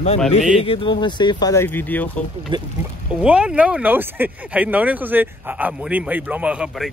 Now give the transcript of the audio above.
Man, nee, ek het hom gesê vat hy video gou. What? No, hy het nou net gesê, "Ah, moenie my blomme gebruik."